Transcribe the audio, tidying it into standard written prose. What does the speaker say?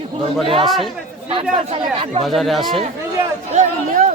দরবারে আসে, বাজারে আসে।